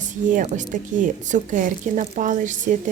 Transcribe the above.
Є ось такі цукерки на паличці.